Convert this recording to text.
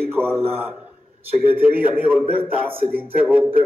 Dico alla segreteria Miro Albertazzi di interrompere.